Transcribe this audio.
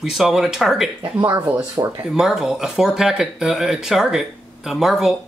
We saw one at Target. Yeah, Marvel is 4-pack. Marvel, a 4-pack at Target. A Marvel.